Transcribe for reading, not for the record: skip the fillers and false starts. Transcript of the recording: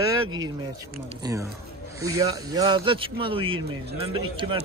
20'ye çıkmadı. Yo'q. Bu ya, yazda çıkmadı o 20'ye. Ben bir iki mertebe.